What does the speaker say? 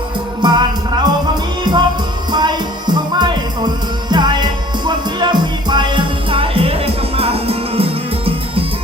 บ้านเราก็มีทงไฟเขาไม่สนใจว่าเสียฟรีไปหรือไงกำนัน